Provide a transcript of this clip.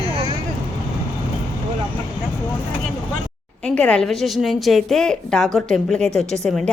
ఇంకా railway station నుంచి అయితే ఠాగూర్ టెంపుల్కి అయితే వచ్చేసామండి.